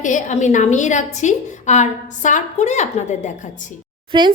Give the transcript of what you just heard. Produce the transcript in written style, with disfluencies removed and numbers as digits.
আমি নামিয়ে রাখছি আর সার্ভ করে আপনাদের দেখাচ্ছি। ফ্রেন্ডস।